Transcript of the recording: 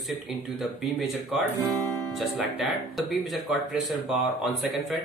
Shift into the B major chord, just like that. The B major chord pressure bar on second fret.